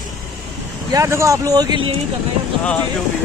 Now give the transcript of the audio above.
यार देखो आप लोगों के लिए ही कर रहे हैं। हाँ, जो भी।